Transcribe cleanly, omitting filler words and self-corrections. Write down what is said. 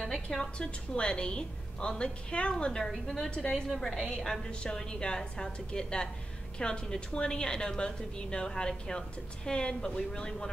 Going to count to 20 on the calendar. Even though today's number 8, I'm just showing you guys how to get that counting to 20. I know most of you know how to count to 10, but we really want to